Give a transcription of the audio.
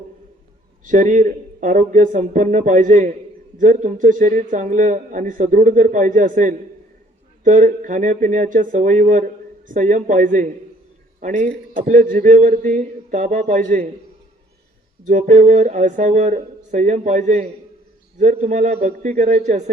शरीर आरोग्य संपन्न पाहिजे. जर तुमचं शरीर चांगलं आणि सदृढ जर पाहिजे असेल तर खाण्यापिण्याच्या सवयीवर संयम पाहिजे आणि आपल्या जिभेवरती ताबा पाहिजे, झोपेवर आळसावर संयम पाहिजे. जर तुम्हाला भक्ती करायची असेल.